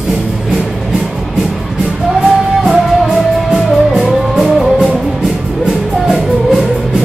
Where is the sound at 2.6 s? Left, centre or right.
Centre.